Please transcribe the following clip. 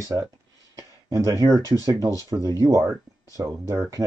Reset. And then here are two signals for the UART. So they're connected.